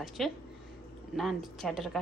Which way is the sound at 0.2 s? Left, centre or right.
Centre.